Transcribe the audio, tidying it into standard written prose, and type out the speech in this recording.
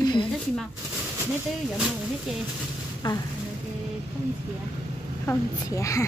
Đó thì mà mấy tới giờ mua hết chị. À. Không xỉa. Không xỉa.